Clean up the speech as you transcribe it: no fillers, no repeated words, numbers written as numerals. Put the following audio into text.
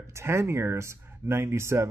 10 years, 97.